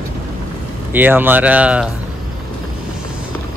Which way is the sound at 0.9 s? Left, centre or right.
Centre.